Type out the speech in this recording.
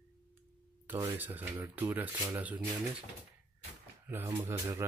Todas esas aberturas, todas las uniones, las vamos a cerrar.